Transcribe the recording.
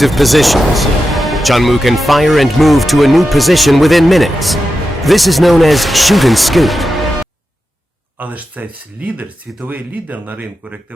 Positions. Chunmoo can fire and move to a new position within minutes. This is known as shoot and scoot. Але ж це лідер, світовий лідер на ринку реактивних.